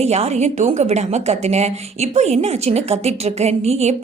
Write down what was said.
யாரையும் தூங்க விடாம கத்துன, இப்போ என்ன ஆச்சுன்னு கத்திட்டு இருக்க, நீயே.